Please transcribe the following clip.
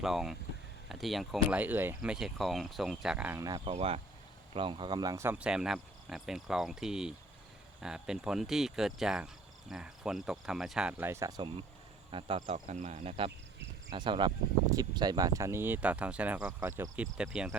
คลอง ที่ยังคงไหลเอื่อย ไม่ใช่คลองส่งจากอ่างนะเพราะว่าคลองเขากำลังซ่อมแซมนะครับเป็นคลองที่ เป็นผลที่เกิดจาก ฝนตกธรรมชาติไหลสะสม ต่อๆกันมานะครับ สำหรับคลิปใส่บาตรเช้านี้ต่อทอง Channel ก็ขอจบคลิปแต่เพียงเท่า